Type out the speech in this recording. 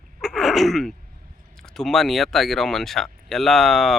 ತುಂಬ ನಿಯತ್ತಾಗಿರೋ ಮನುಷ್ಯ. ಎಲ್ಲ.